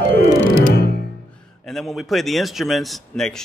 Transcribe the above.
And then when we play the instruments next